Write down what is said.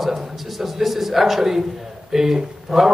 And sisters, this is actually a priority.